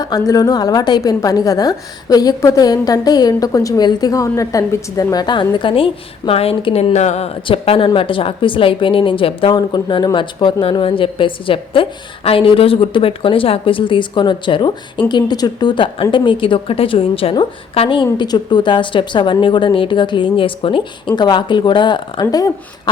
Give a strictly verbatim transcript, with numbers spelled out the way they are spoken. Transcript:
అందులోనూ అలవాటు అయిపోయిన పని కదా, వెయ్యకపోతే ఏంటంటే ఏంటో కొంచెం వెల్తీగా ఉన్నట్టు అనిపించింది అనమాట. అందుకని మా ఆయనకి నిన్న చెప్పానమాట, చాక్ పీసులు అయిపోయినాయి, నేను చెప్దాం అనుకుంటున్నాను మర్చిపోతున్నాను అని చెప్పేసి చెప్తే ఆయన ఈరోజు గుర్తుపెట్టుకొని చాక్ పీసులు తీసుకొని వచ్చారు. ఇంక ఇంటి చుట్టూత అంటే మీకు ఇది ఒక్కటే చూపించాను, కానీ ఇంటి చుట్టూత స్టెప్స్ అవన్నీ కూడా నీట్గా క్లీన్ చేసుకొని ఇంకా వాకిలు కూడా అంటే.